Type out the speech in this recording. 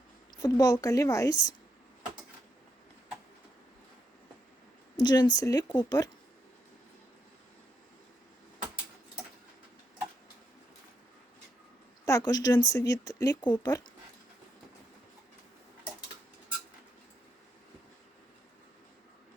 Футболка Levi's. Джинси Lee Cooper. Також джинси від Lee Cooper.